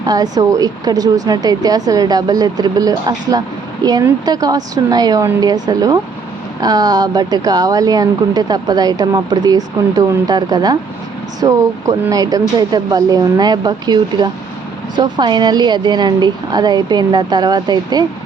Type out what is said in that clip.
So ఇక్కడ చూసినట్టయితే అసలు డబుల్ త్రిబుల్ అసలు ఎంత కాస్ట్ ఉన్నాయో అండి అసలు. బట్ కావాలి అనుకుంటే తప్పదు, ఐటమ్ అప్పుడు తీసుకుంటూ ఉంటారు కదా. సో కొన్ని ఐటమ్స్ అయితే భలే ఉన్నాయి అబ్బా క్యూట్గా. సో ఫైనల్లీ అదేనండి, అది అయిపోయింది. ఆ తర్వాత అయితే.